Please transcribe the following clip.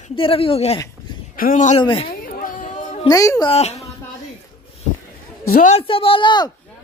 देर भी हो गया है, हमें मालूम है। नहीं हुआ, जोर से बोलो।